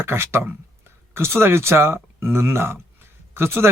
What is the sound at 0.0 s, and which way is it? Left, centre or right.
Speech, right.